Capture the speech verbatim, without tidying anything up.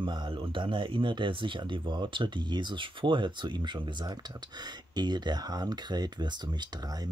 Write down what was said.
Und dann erinnert er sich an die Worte, die Jesus vorher zu ihm schon gesagt hat. Ehe der Hahn kräht, wirst du mich dreimal.